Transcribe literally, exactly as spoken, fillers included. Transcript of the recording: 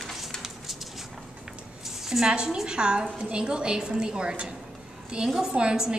Imagine you have an angle A from the origin. The angle forms an